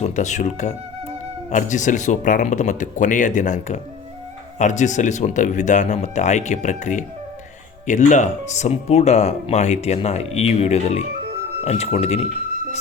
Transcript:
ಶುಲ್ಕ, ಅರ್ಜಿ ಸಲ್ಲಿಸುವ ಪ್ರಾರಂಭದ ಮತ್ತು ಕೊನೆಯ ದಿನಾಂಕ, ಅರ್ಜಿ ಸಲ್ಲಿಸುವಂಥ ವಿಧಾನ ಮತ್ತು ಆಯ್ಕೆ ಪ್ರಕ್ರಿಯೆ ಎಲ್ಲ ಸಂಪೂರ್ಣ ಮಾಹಿತಿಯನ್ನು ಈ ವಿಡಿಯೋದಲ್ಲಿ ಹಂಚಿಕೊಂಡಿದ್ದೀನಿ.